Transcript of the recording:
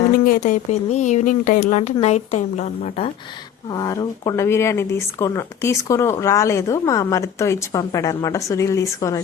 Evening అయితే అయిపోయింది. Evening టైంలో అంటే నైట్ టైంలో అనమాట. వారు కుండ బిర్యానీ తీసుకొని రాలేదు, మా మరితో ఇచ్చి పంపాడు అనమాట. సునీల్ తీసుకొని.